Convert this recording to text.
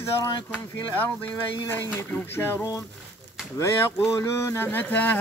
ذرأكم في الأرض وإليه تحشرون. ويقولون متى.